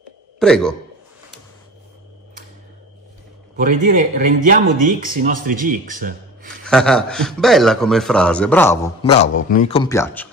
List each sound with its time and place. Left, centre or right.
0.4 s a man's voice: centre
3.6 s speech: right
6.6 s a man's voice: centre